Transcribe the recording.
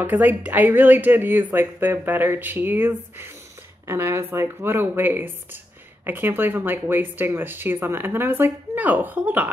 Because I really did use like the better cheese, and I was like, what a waste. I can't believe I'm like wasting this cheese on that. And then I was like, no, hold on.